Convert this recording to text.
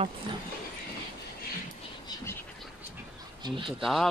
ほんとだ。